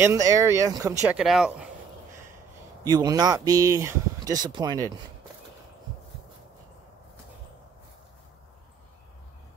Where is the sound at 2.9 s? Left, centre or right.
Centre.